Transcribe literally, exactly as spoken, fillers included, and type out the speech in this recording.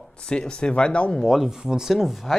Você vai dar um mole, você não vai.